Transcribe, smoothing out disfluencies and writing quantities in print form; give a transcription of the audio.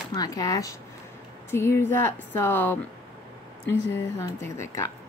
Not cash to use up. So these are some things I got.